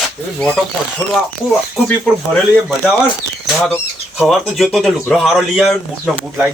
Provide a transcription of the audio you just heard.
એ નોટો 500 નું આખું આખું પીપળું ભરેલું, એ મજા આવે ને. ના તો સવાર તો જોતો તે લુગડો હારો લઈ આવ્યો, બૂટ નો બૂટ લાવી.